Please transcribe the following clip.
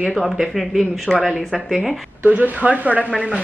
तो आप डेफिनेटली मीशो वाला ले सकते हैं। तो जो थर्ड प्रोडक्ट मैंने